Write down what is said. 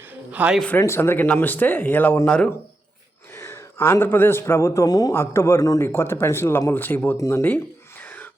Hi friends, అందరికీ నమస్తే. ఎలా ఉన్నారు? ఆంధ్రప్రదేశ్ ప్రభుత్వము అక్టోబర్ నుండి కొత్త పెన్షన్లు అమలు చేయబోతుందండి.